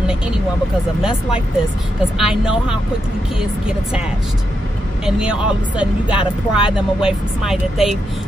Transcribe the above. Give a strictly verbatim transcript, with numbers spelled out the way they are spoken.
To anyone because of mess like this, because I know how quickly kids get attached. And then all of a sudden you gotta pry them away from somebody that they've